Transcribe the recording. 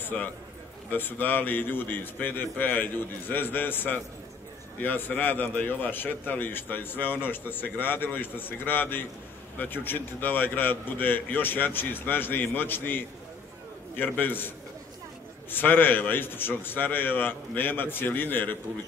Da su dali i ljudi iz PDP-a i ljudi iz SDS-a. Ja se nadam da i ova šetališta i sve ono što se gradilo i što se gradi, da će učiniti da ovaj grad bude još jači, snažniji i moćniji, jer bez Sarajeva, istočnog Sarajeva, nema cjeline Republike.